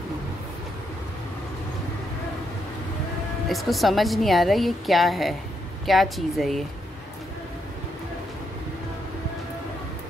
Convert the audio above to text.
इसको समझ नहीं आ रहा ये क्या है, क्या चीज़ है ये।